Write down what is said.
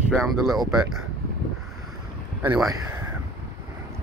Round a little bit. Anyway.